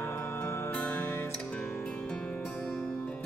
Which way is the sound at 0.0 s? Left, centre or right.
Left.